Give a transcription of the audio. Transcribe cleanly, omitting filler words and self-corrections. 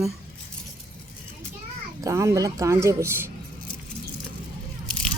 காம்பெல்லாம் காஞ்சே போச்சு.